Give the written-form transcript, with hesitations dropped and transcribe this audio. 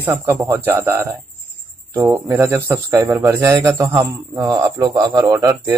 आपका बहुत ज़्यादा आ रहा है। तो मेरा जब सब्सक्राइबर बढ़ जाएगा तो हम आप लोग अगर ऑर्डर दे।